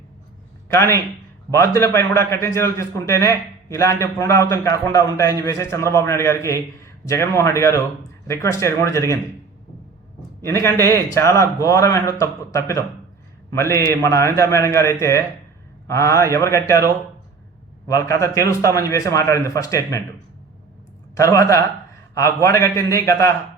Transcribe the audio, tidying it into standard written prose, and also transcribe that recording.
కానీ బాధ్యులపైన కూడా కఠిన చర్యలు తీసుకుంటేనే ఇలాంటి పునరావృతం కాకుండా ఉంటాయని చెప్పేసి చంద్రబాబు నాయుడు గారికి జగన్మోహన్ రెడ్డి గారు రిక్వెస్ట్ చేయడం కూడా జరిగింది. ఎందుకంటే చాలా ఘోరమైన తప్పిదం. మళ్ళీ మన అనితా మేడం గారు అయితే ఎవరు కట్టారో వాళ్ళ కథ తేలుస్తామని చెప్పేసి మాట్లాడింది ఫస్ట్ స్టేట్మెంట్. తర్వాత ఆ గోడ కట్టింది గత